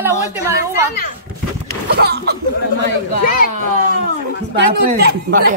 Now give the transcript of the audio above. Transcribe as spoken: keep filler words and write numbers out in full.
La última de uva. Oh my God. Va, pues.